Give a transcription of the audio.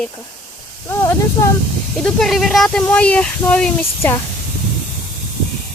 Ну, одним словом, іду перевіряти мої нові місця.